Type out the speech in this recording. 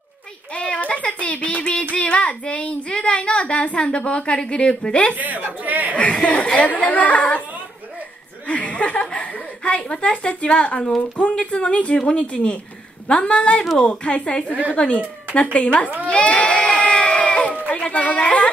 はい、私たち BBG は全員10代のダンス&ボーカルグループです。ありがとうございます。はい、私たちは今月の25日にワンマンライブを開催することになっています。イエーイ、ありがとうございます。